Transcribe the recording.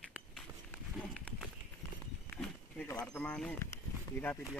මේක වර්තමානයේ ක්‍රීඩා පිටිය.